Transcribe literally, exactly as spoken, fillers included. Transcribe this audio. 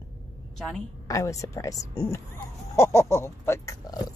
Johnny? I was surprised. No, but close.